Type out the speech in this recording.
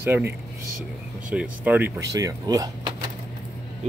70, let's see, it's 30%. Ugh.